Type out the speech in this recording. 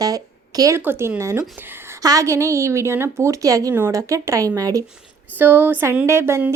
ಕೇಳ್ಕೊತೀನಿ ನಾನು. ಹಾಗೆಯೇ ಈ ವಿಡಿಯೋನ ಪೂರ್ತಿಯಾಗಿ ನೋಡೋಕ್ಕೆ ಟ್ರೈ ಮಾಡಿ. ಸೊ ಸಂಡೇ ಬಂದು.